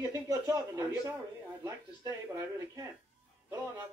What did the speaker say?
You think you're talking to? I'm sorry. I'd like to stay, but I really can't. So long,